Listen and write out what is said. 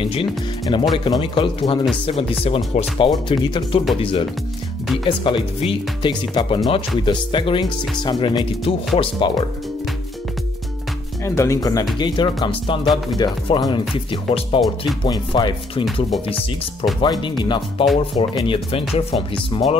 Engine and a more economical 277 horsepower 3-liter turbodiesel. The Escalade V takes it up a notch with a staggering 682 horsepower. And the Lincoln Navigator comes standard with a 450 horsepower 3.5 twin-turbo V6, providing enough power for any adventure from his smaller